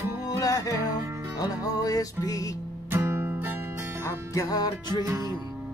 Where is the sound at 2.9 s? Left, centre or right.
Right.